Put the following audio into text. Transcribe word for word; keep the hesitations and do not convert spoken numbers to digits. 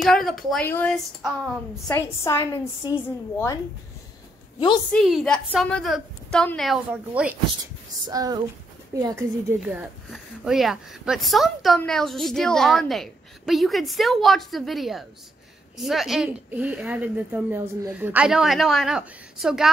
You go to the playlist, um, Saint Simon Season one, you'll see that some of the thumbnails are glitched. So, Yeah, because he did that. Well, yeah, but some thumbnails are He still on there. But you can still watch the videos. So, He, he, and he added the thumbnails in the glitch. I know, I know, I know. So, guys.